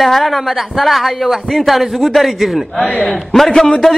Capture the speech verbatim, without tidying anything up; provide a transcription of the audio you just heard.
Helana madax salaaxa iyo waxsiintaan isugu dari jirnay. Marka muddadii.